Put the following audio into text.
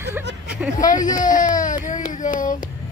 Oh yeah, there you go.